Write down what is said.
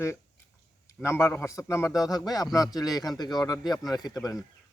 Number, WhatsApp number দেওয়া থাকবে, আপনার চাইলে এখান থেকে অর্ডার দিয়ে আপনারা খেতে পারেন।